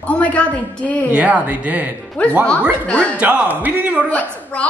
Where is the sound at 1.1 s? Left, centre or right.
Centre.